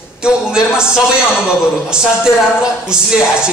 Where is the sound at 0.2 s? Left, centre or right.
Centre.